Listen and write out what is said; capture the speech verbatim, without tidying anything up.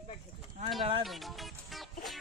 हाँ लड़ा देंगे।